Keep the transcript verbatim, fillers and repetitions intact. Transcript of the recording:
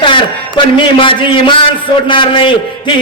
पण मी माझी इमान सोडणार नाही. ती.